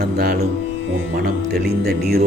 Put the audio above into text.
நடந்தாலும் உன் மனம் தெளிந்த நீரோ.